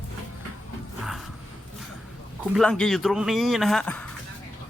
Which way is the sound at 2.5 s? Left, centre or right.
Centre.